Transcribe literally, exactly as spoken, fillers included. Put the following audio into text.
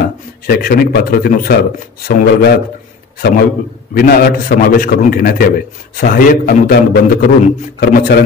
शैक्षणिक पात्रतेनुसार संवर्गात समा विनाअट समावेश करून घेण्यात यावे. सहाय्यक अनुदान बंद करून कर्मचाऱ्यांच्या.